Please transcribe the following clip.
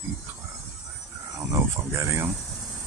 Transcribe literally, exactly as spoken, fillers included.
Clouds back there. I don't know if I'm getting them.